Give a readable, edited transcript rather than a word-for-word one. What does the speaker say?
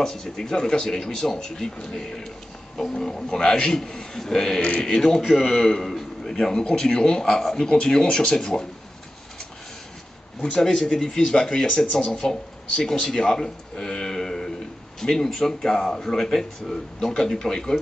Si c'est exact, en tout cas c'est réjouissant, on se dit qu'on a agi. Et donc, eh bien, nous continuerons sur cette voie. Vous le savez, cet édifice va accueillir 700 enfants, c'est considérable, mais nous ne sommes qu'à, je le répète, dans le cadre du plan école,